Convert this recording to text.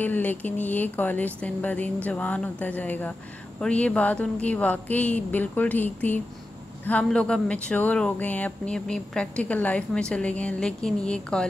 लेकिन ये कॉलेज दिन ब दिन जवान होता जाएगा। और ये बात उनकी वाकई बिल्कुल ठीक थी। हम लोग अब मैच्योर हो गए हैं, अपनी अपनी प्रैक्टिकल लाइफ में चले गए हैं, लेकिन ये कॉलेज।